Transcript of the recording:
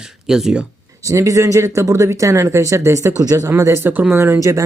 yazıyor. Şimdi biz öncelikle burada bir tane arkadaşlar deste kuracağız ama deste kurmadan önce ben